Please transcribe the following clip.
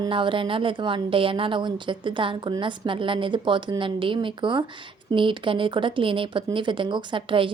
Hour అయినా లేదా 1 day అయినా అలా ఉంచేస్తే దానికి ఉన్న స్మెల్ అనేది పోతుందండి. మీకు నీట్గా అనేది కూడా క్లీన్ అయిపోతుంది. ఈ విధంగా ఒకసారి ట్రై.